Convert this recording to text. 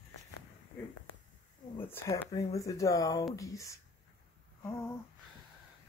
What's happening with the doggies? Oh.